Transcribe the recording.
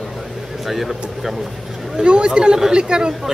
Ayer lo publicamos. No, es que no lo publicaron.